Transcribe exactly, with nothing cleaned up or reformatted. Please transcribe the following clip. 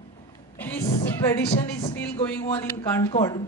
This tradition is still going on in Canacona.